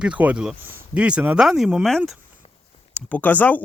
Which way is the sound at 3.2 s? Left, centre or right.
Left.